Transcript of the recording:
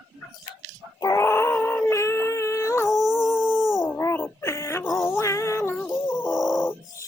பூமாலை ஒரு பாவையானடி.